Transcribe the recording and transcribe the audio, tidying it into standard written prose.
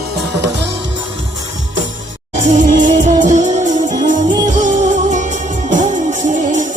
বাদল ভাঙে বুক, ভাঙছে।